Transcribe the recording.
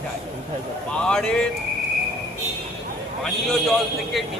পাহাড়ের পানীয় জল থেকে।